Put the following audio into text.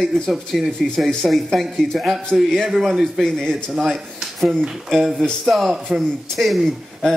Take this opportunity to say thank you to absolutely everyone who's been here tonight, from the start, from Tim.